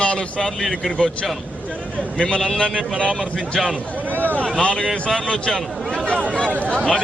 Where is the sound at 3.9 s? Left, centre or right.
Right.